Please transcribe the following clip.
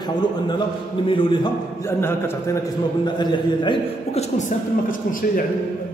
نحاولوا اننا نميلوا لها لأنها كتعطينا كيف ما قلنا أريحية للعين وكتكون simple، ما كتكونش يعني.